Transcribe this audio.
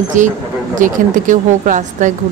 যেখান থেকে হোক রাস্তায়।